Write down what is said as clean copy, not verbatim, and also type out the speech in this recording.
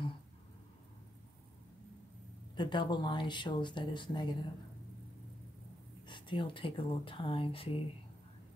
The double line shows that it's negative. Still take a little time, see?